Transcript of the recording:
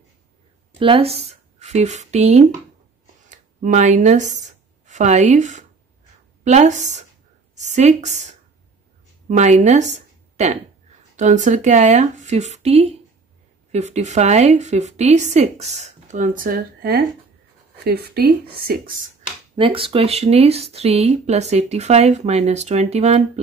plus 15 minus 5 plus 6 minus 10। तो answer क्या आया? 50, 55, 56। तो आंसर है 56। Next question is 3 plus 85 minus 21।